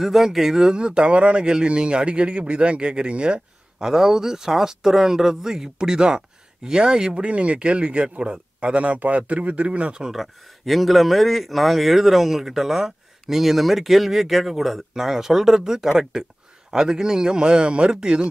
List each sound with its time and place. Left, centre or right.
0.0 s speech: centre; by 3.3 s right
3.8 s speech: centre
7.2 s speech: right
10.0 s speech: centre